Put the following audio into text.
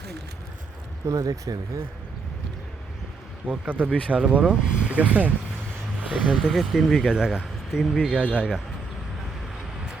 না দেখছি আমি। হ্যাঁ, মক্কা তো বিশাল বড়, ঠিক আছে। এখান থেকে 3 বিঘা জায়গা, 3 বিঘা জায়গা।